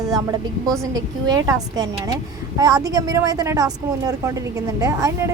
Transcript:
നമ്മുടെ ബിഗ് ബോസിന്റെ QA task തന്നെയാണ്. അതിഗംഭീരമായി തന്നെ ടാസ്ക് മുന്നേറിക്കൊണ്ടിരിക്കുന്നുണ്ട്. അതിനിടയിൽ.